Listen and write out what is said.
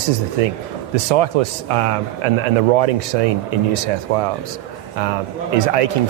This is the thing. The cyclists and the riding scene in New South Wales is aching.